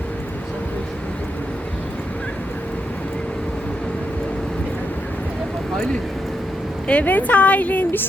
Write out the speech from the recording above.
Aylin. Evet Aylin, bir